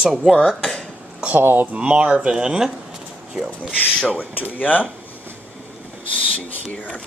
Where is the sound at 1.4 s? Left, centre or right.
Right.